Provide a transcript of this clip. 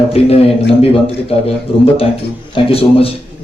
அப்படின்னு என்னை நம்பி வந்ததுக்காக ரொம்ப thank you, thank you so much.